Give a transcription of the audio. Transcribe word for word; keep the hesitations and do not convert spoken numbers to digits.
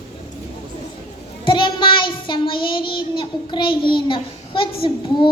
Тримайся, моя рідна Україно, хоч з